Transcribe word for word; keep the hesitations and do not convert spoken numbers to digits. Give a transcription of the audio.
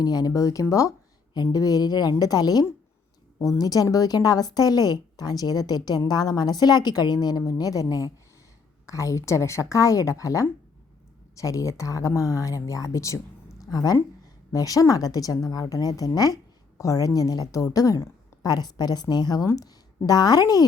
ഇനി അനുഭവിക്കുമ്പോൾ രണ്ടുപേരുടെ രണ്ട് തലയും ഒന്നിച്ചനുഭവിക്കേണ്ട അവസ്ഥയല്ലേ? താൻ ചെയ്ത തെറ്റ് എന്താണെന്ന് മനസ്സിലാക്കി കഴിയുന്നതിന് മുന്നേ തന്നെ കഴിച്ച വിഷക്കായയുടെ ഫലം ശരീരത്താകമാനം വ്യാപിച്ചു. അവൻ വിഷമകത്ത് ചെന്ന ഉടനെ തന്നെ കുഴഞ്ഞ് നിലത്തോട്ട് വീണു. പരസ്പര സ്നേഹവും ധാരണയും.